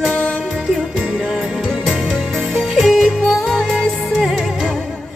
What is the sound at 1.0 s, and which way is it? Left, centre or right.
Music, centre.